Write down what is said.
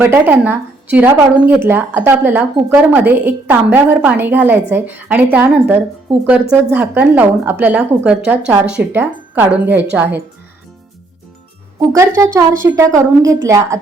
बटाट्यांना चिरा पाडून घेतल्या. आता आपल्याला कुकरमध्ये एक तांब्याभर पाणी घालायचं आहे आणि त्यानंतर कुकरचं झाकण लावून आपल्याला कुकरच्या 4 शिट्ट्या काढून घ्यायच्या आहेत. कुकरच्या 4 शिट्ट्या करून घेतल्या.